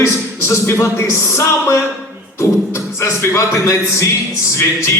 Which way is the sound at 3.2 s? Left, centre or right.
Left.